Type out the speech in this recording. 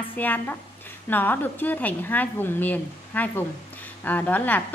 ASEAN đó, nó được chia thành hai vùng miền, hai vùng, đó là.